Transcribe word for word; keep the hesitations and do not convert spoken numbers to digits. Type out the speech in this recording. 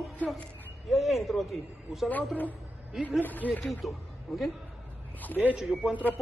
Y ahí entro aquí. Usa la otra y me quito. ¿Ok? De hecho, yo puedo entrar por